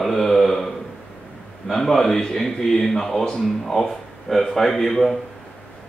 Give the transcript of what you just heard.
Alle Member, die ich irgendwie nach außen freigebe,